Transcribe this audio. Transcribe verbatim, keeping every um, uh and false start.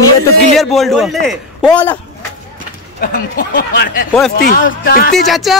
ये तो clear bold हुआ। वो वाला वो इफ्ती इफ्ती चाचा।